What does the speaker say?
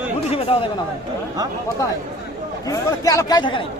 হিসেবে দেওয়া যাবে না ভাই। হ্যাঁ, কথা নাই। কে আলো কে থাকে নাই।